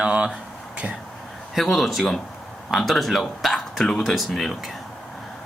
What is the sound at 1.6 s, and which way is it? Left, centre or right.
Speech, centre.